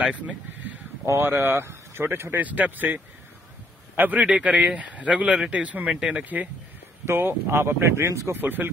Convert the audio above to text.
Life में। और छोटे छोटे स्टेप से एवरी डे करिए, रेगुलरिटी इसमें मेंटेन रखिए, तो आप अपने ड्रीम्स को फुलफिल।